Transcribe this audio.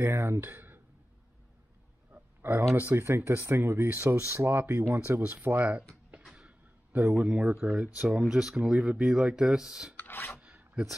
And I honestly think this thing would be so sloppy once it was flat that it wouldn't work right. So I'm just going to leave it be like this. It's